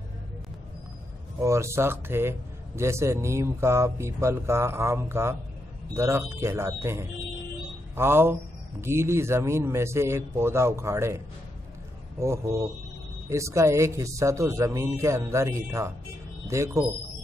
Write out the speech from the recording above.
और सख्त है, जैसे नीम का, पीपल का, आम का दरख्त कहलाते हैं। आओ गीली ज़मीन में से एक पौधा उखाड़ें। ओहो, इसका एक हिस्सा तो ज़मीन के अंदर ही था। देखो।